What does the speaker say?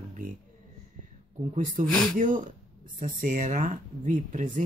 Con questo video stasera vi presento.